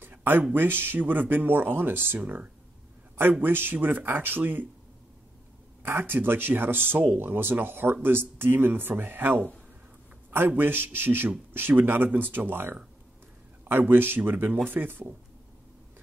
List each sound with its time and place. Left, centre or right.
0.0 s a sound: right
0.4 s speech: right
5.8 s speech: right